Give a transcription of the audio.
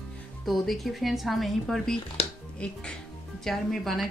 तो देखिए फ्रेंड्स, हम यहीं पर भी एक जार में बना।